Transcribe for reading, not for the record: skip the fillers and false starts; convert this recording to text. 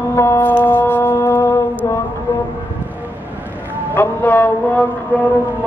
الله أكبر، الله أكبر.